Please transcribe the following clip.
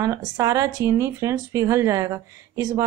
सारा चीनी फ्रेंड्स पिघल जाएगा। इस बात।